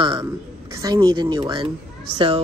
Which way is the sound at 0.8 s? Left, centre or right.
Centre.